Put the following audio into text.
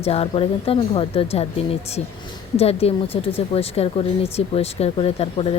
যাওয়ার পরে কিন্তু আমি ঘর দোর ঝাড় দিয়ে নিচ্ছি, ঝাড় দিয়ে মুছে টুছে পরিষ্কার করে নিচ্ছি। পরিষ্কার করে তারপরে।